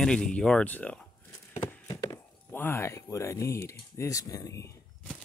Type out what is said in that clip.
Yards though. Why would I need this many?